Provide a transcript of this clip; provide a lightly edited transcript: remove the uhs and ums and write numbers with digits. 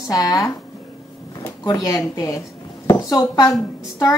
Sa kuryente. So, pag start